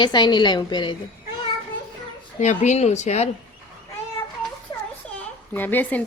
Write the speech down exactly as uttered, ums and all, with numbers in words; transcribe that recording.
એસઆઈની લાઈ હું પહેરાઈ દઉં. ત્યાં ભીનું છે હારું, ત્યાં બેસીને.